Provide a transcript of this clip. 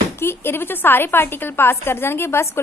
کہ ایہدے وچوں سارے پارٹیکل پاس کر جان گے، بس۔